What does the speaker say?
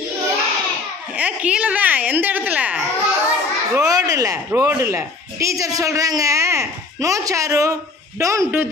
ஏ, கீழே தான். எந்த இடத்துல? ரோடில். ரோடில். டீச்சர் சொல்கிறாங்க, "No Charu, don't do."